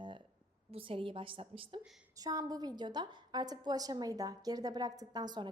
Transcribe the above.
bu seriyi başlatmıştım. Şu an bu videoda artık bu aşamayı da geride bıraktıktan sonra